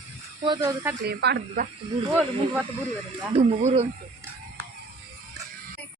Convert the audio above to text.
ಹೋದು ಹೋದು ಕಟ್ಲೆ. ಪಾಡ್ದು ಬತ್ತು ಬುಡು. ಹೋಲು ಮುಂದೆ ಬತ್ತು ಬುರುವರಲ್ಲ. ದುಂಬು ಬುರು ಅಂತ.